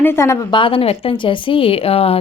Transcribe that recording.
అని తన బాధను వ్యక్తం చేసి.